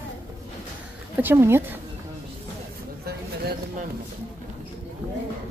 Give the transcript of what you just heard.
Почему нет?